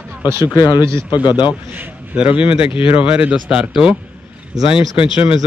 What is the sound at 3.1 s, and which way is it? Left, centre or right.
Speech, right.